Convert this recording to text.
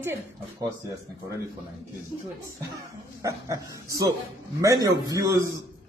Of course, yes, niko ready for 19. Good. So many of you.